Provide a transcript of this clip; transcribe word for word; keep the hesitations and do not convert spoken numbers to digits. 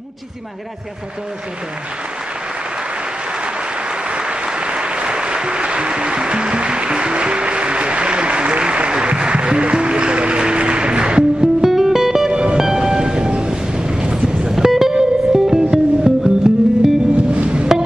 Muchísimas gracias a todos y a todas.